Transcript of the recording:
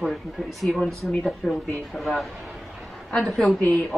Before we can put the sieve on, so we need a full day for that. And a full day.